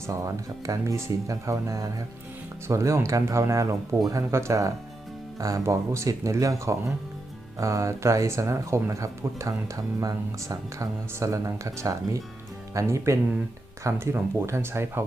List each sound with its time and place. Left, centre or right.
0.1 s speech: right